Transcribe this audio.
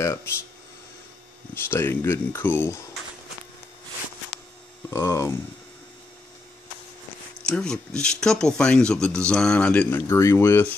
Caps, staying good and cool. There was just a couple things of the design I didn't agree with.